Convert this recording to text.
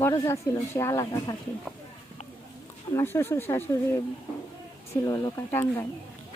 বড় যা ছিল সে আলাদা থাকে। আমার শ্বশুর শাশুড়ি ছিল লোকা টাঙ্গাইল।